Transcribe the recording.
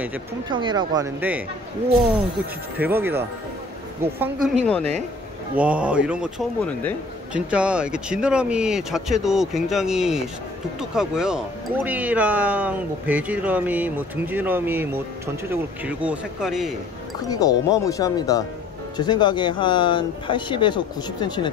이제 품평회라고 하는데, 우와, 이거 진짜 대박이다. 이거 황금잉어네. 와, 이런 거 처음 보는데? 진짜 이게 지느러미 자체도 굉장히 독특하고요. 꼬리랑 뭐 배지느러미, 뭐 등지느러미, 뭐 전체적으로 길고 색깔이 크기가 어마무시합니다. 제 생각에 한 80에서 90cm는.